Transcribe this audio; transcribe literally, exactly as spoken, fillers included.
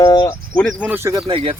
कोणीच म्हणू शकत नाही की.